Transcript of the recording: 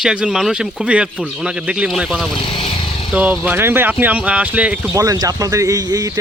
সে একজন মানুষ এবং খুবই হেল্পফুল, ওনাকে দেখলেই মনে হয় কথা বলি। তো শামীম ভাই, আপনি আসলে একটু বলেন যে আপনাদের এই